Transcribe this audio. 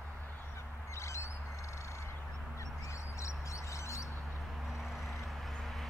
(no speech)